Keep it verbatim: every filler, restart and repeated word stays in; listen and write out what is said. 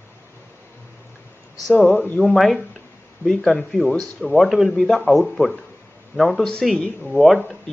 So you might be confused what will be the output. Now to see what